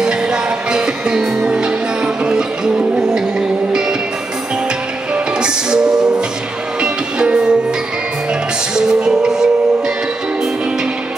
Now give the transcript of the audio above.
I can do when I'm with you. Slow, slow, slow.